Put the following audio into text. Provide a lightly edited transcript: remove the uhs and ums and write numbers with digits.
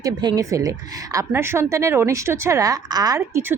ভেঙে ফেলে। আপনার সন্তানের অনিষ্ট ছাড়া আর কিছু।